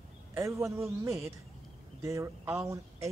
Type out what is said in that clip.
Everyone will meet their own.